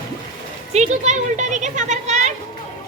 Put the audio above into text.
চিকু কই উল্টো দিকে সাঁতার কাট।